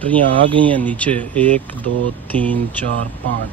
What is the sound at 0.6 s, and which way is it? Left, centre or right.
Speech, centre.